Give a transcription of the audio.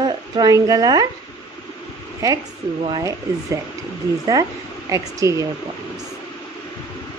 Triangle are X, Y, Z. These are exterior points.